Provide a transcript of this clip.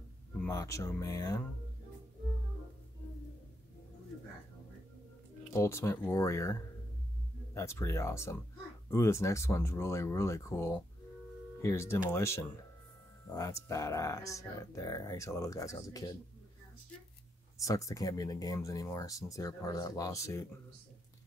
Macho Man. Ultimate Warrior. That's pretty awesome. Ooh, this next one's really, really cool. Here's Demolition. Oh, that's badass right there. I used to love those guys when I was a kid. Sucks they can't be in the games anymore since they were part of that lawsuit.